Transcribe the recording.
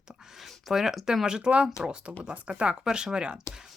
Тема житла просто, будь ласка. Так, перший варіант.